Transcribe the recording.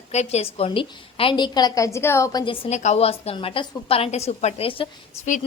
Subscribe చేసుకోండి. And ఇక్కడ కజ్జికాయ open చేస్తేనే కవ్వ వస్తుంది అనమాట. సూపర్ అంటే super taste, sweet.